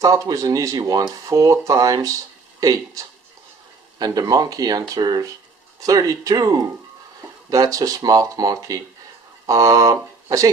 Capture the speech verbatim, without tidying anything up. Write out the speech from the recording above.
Start with an easy one, four times eight. And the monkey answers thirty-two. That's a smart monkey. Uh, I think.